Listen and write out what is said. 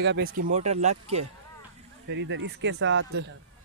जगह पे इसकी मोटर लग के फिर इधर इसके साथ।